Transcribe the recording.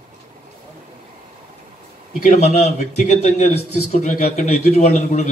ఇక్కడ మన వ్యక్తిగతంగా రిస్క్ తీసుకోవడమే కాకుండా ఎదుటి వాళ్ళని కూడా.